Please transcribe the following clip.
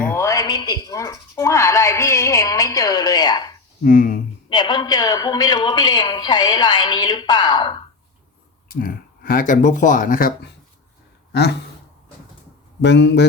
โอ้ยมีติดผู้หาไลน์พี่เฮงไม่เจอเลยอ่ะ อืม เนี่ยเพิ่งเจอผู้ไม่รู้ว่าพี่เฮงใช้ไลน์นี้หรือเปล่า หากันบ่พอนะครับอ่ะเบิ่งเบิ่ง